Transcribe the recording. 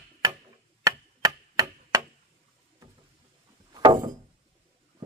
(no speech)